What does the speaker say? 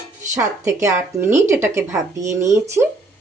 7 থেকে 8 মিনিট এটাকে ভাপিয়ে নিয়েছি।